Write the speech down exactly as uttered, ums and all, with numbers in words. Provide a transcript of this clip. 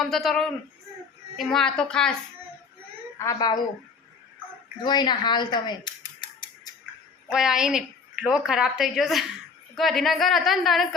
આમ તો તારો એમાં આ તો ખાસ આ બાવો જોઈને હાલ તમે ઓય આવીને એટલો ખરાબ થઈ ગયો છે. ગાંધીનગર હતા ને તારે.